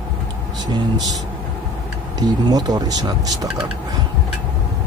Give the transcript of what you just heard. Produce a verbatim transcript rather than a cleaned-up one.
since the motor is not stuck up.